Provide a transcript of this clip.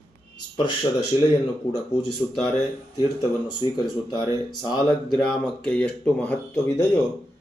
ಸ್ಪರ್ಶದ ಶಿಲೆಯನ್ನು ಕೂಡ ಪೂಜಿಸುತ್ತಾರೆ, ತೀರ್ಥವನ್ನು ಸ್ವೀಕರಿಸುತ್ತಾರೆ. ಸಾಲಗ್ರಾಮಕ್ಕೆ ಎಷ್ಟು ಮಹತ್ವವಿದೆಯೋ.